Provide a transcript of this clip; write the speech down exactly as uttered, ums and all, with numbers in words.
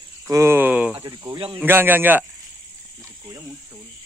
Oh. Aja digoyang. Enggak, enggak, enggak. Digoyang muncul.